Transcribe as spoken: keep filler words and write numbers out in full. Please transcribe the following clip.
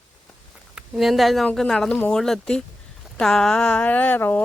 ഇനി എന്തായാലും നമുക്ക് നടന്ന് മുകളിലെത്തി താഴെ റോഡ്.